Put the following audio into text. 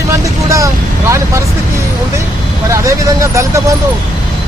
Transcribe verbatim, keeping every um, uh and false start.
మంది కూడా రాని పరిస్థితి ఉంది. మరి అదేవిధంగా దళిత బంధు.